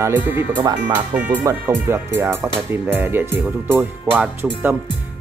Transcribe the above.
Nếu quý vị và các bạn mà không vướng bận công việc thì có thể tìm về địa chỉ của chúng tôi qua trung tâm.